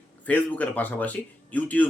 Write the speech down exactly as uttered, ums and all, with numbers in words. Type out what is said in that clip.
ফেসবুকের পাশাপাশি ইউটিউব।